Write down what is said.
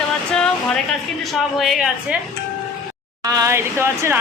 পাচ্ছ ঘরের কাজ কিন্তু সব হয়ে গেছে। আর এদিকে পাচ্ছ।